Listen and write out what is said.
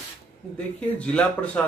देखिए, जिला प्रशासन।